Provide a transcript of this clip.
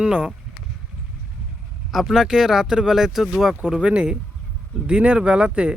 আপনাকে রাতের বেলায় তো দোয়া করবেনই, দিনের বেলাতে।